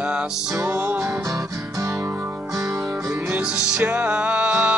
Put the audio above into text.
Soul. And there's a shout.